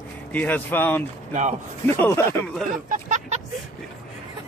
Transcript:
He has found. No. No, let him, let him.